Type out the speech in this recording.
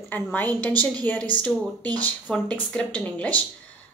And my intention here is to teach phonetic script in English.